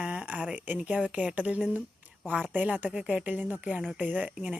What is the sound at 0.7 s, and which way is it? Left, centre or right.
Speech, right.